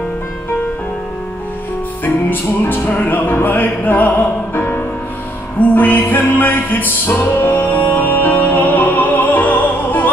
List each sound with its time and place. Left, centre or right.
2.0 s music: left